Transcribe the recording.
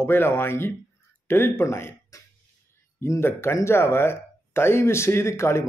மொபைலை வாங்கி டெலிட் பண்ணாங்க. இந்த கஞ்சாவை தயவு செய்து காலி.